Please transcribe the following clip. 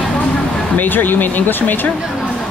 Major? You mean English major? No.